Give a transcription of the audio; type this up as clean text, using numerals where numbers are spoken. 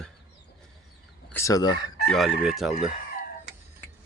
Kısa da galibiyet aldı.